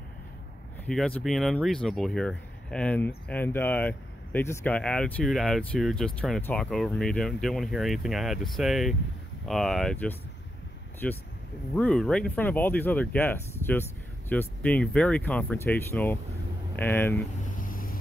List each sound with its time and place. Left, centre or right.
0.8 s speech: centre
17.5 s vehicle: left